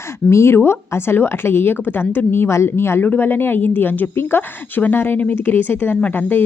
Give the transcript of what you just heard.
మీరు అసలు అట్లా వేయకపోతే అంతు నీ అల్లుడి వల్లనే అయ్యింది అని చెప్పి ఇంకా శివనారాయణ మీదకి రేస్ అవుతుంది అనమాట. అంత.